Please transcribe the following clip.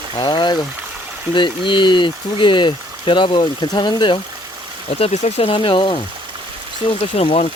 아이고, 근데 이 두 개 결합은 괜찮은데요. 어차피 석션 하면 수동 석션을 모아놓고.